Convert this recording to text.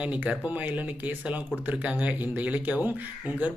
நீ கர்ப்பமா இல்லைன்னு கேஸ் எல்லாம் கொடுத்துருக்காங்க. இந்த இலக்கியாவும் உன் கர்ப்ப